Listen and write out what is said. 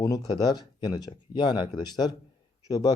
10'u kadar yanacak. Yani arkadaşlar şöyle bak.